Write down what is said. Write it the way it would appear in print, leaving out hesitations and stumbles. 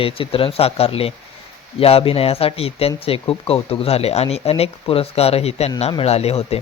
चित्रण साकारले. या अभिनयासाठी त्यांचे खूप कौतुक झाले आणि अनेक पुरस्कारही त्यांना मिळाले होते.